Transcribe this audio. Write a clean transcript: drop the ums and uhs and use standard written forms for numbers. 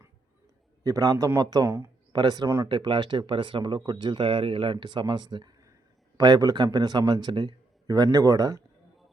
ఈ ప్రాంతం మొత్తం పరిశ్రమలు ఉంటాయి. ప్లాస్టిక్ పరిశ్రమలు, కుర్చీల తయారీ, ఇలాంటి సంబంధించిన పైపుల కంపెనీకి సంబంధించినవి ఇవన్నీ కూడా.